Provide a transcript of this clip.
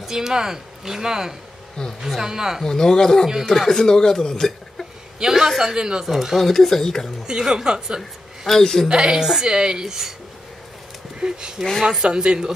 1万、2万、うん、 3万。もうノーガードなんで、とりあえずノーガードなんで。 4万3000どうぞ。うん、パワーの計算いいからもう。 4万3000。はい、死んだ。はい、しい。4万3000どうぞ。